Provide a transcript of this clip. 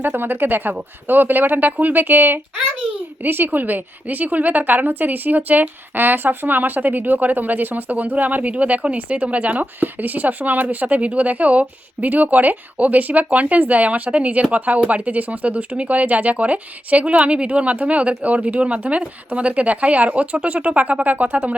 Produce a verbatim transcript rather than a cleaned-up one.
তোমাদেরকে দেখাবো। তো প্লে বাটনটা খুলবে কে? ঋষি খুলবে। ঋষি খুলবে, তার কারণ হচ্ছে ঋষি হচ্ছে সবসময় আমার সাথে ভিডিও করে। তোমরা যে সমস্ত বন্ধুরা আমার ভিডিও দেখো নিশ্চয়ই তোমরা জানো, ঋষি সবসময় আমার সাথে ভিডিও দেখে, ও ভিডিও করে, ও বেশিরভাগ কন্টেন্টস দেয় আমার সাথে, নিজের কথা, ও বাড়িতে যে সমস্ত দুষ্টুমি করে যা যা করে সেগুলো আমি ভিডিওর মাধ্যমে ওদের ওর ভিডিওর মাধ্যমে তোমাদেরকে দেখাই। আর ও ছোট ছোট পাকা পাকা কথা তোমরা।